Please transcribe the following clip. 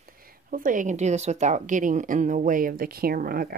Hopefully I can do this without getting in the way of the camera.